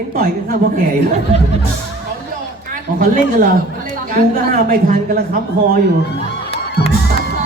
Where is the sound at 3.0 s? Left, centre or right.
Right.